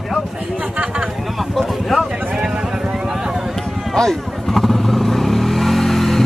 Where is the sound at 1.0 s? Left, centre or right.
Centre.